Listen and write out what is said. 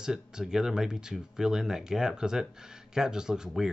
It together maybe to fill in that gap, because that gap just looks weird.